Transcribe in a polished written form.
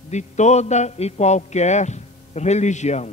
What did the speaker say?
De toda e qualquer religião.